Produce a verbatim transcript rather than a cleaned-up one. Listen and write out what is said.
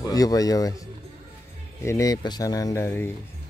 Iya, Pak, ya wes. Ini pesanan dari.